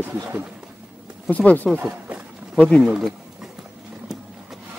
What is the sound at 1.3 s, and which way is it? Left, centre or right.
Speech, left.